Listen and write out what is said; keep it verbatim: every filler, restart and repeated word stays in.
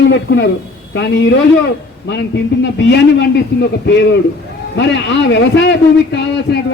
పెట్టుకున్నారు. కానీ ఈరోజు మనం తింటున్న బియ్యాన్ని పండిస్తుంది ఒక పేదోడు. మరి ఆ వ్యవసాయ భూమికి కావాల్సినటువంటి.